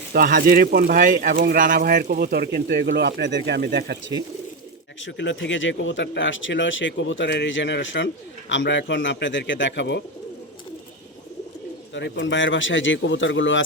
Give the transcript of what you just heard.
তো হাজির রিপন ভাই এবং রানা ভাইয়ের কবুতর কিন্তু এগুলো আপনাদেরকে আমি দেখাচ্ছি। 100 কিলো থেকে যে কবুতরটা আসছিল সেই কবুতরের রিজেনারেশন আমরা এখন আপনাদেরকে দেখাবো। তো রিপন ভাইয়ের বাসায় যে কবুতরগুলো।